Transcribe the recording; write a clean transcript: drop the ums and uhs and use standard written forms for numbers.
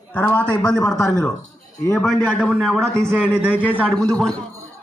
తర్వాత ఇబ్బంది పడతారు మీరు. ఏ బండి అడ్డం ఉన్నా కూడా తీసేయండి దయచేసి. ఆడి ముందు పోండి.